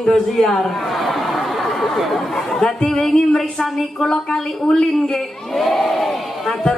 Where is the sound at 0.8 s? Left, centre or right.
Centre.